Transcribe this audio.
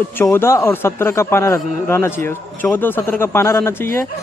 14 और 17 का पाना रहना चाहिए, 14 और 17 का पाना रहना चाहिए।